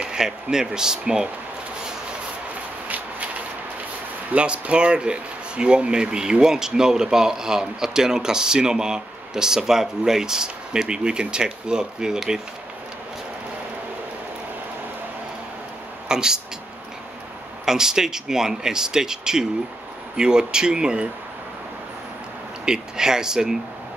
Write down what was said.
Have never smoked. Last part, maybe you want to know about adenocarcinoma, the survival rates. Maybe we can take a look a little bit. On stage 1 and stage 2, your tumor, it hasn't